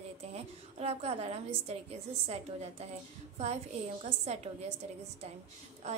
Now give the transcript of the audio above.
देते हैं और आपका अलार्म इस तरीके से सेट हो जाता है। 5 AM का सेट हो गया इस तरीके से टाइम।